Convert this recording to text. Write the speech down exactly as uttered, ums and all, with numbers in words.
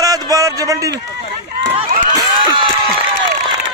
दोबारा बंटी।